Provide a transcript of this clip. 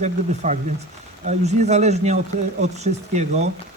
Jak gdyby fakt, więc już niezależnie od wszystkiego.